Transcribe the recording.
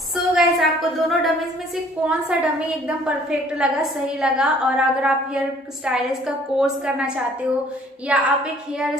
So guys, आपको दोनों dummies में से कौन सा डमी एकदम परफेक्ट लगा, सही लगा? और अगर आप हेयर स्टाइलिश का कोर्स करना चाहते हो या आप एक हेयर